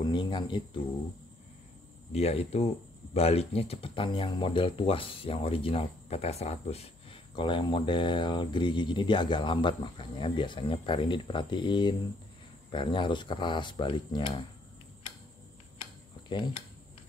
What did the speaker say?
Kuningan itu dia itu baliknya cepetan yang model tuas yang original PT 100. Kalau yang model gerigi gini dia agak lambat, makanya biasanya per ini diperhatiin, pernya harus keras baliknya. Oke.